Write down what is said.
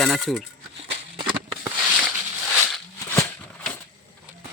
চানাচুর।